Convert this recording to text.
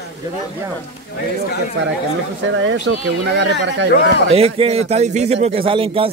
Yo digo que para que no suceda eso, que una agarre para acá y la otra para acá. Es que está difícil porque salen casi.